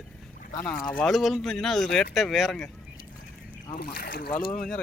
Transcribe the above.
ஆனால் வலுவலுன்னு இருந்துச்சுன்னா அது ரேட்டே வேறங்க. ஆமாம், இது வலுவலுன்னு.